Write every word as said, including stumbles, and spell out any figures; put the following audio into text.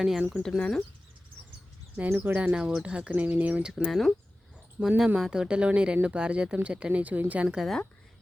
అని అనుకుంటున్నాను. నేను కూడా నా ఓటు హక్కుని వినియోగించుకున్నాను. మొన్న మా తోటలోని రెండు పారిజాతం చెట్లని చూపించాను కదా.